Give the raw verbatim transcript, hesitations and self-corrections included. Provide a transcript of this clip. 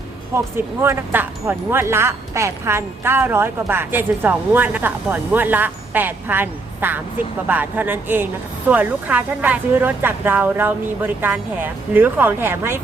หกสิบ งวดจะผ่อนงวดละ แปดพันเก้าร้อย กว่าบาท เจ็ดสิบสอง งวดจะผ่อนงวดละ แปดพันสามสิบ กว่าบาทเท่านั้นเองนะคะ ส่วนลูกค้าท่านใดซื้อรถจากเราเรามีบริการแถม หรือของแถมให้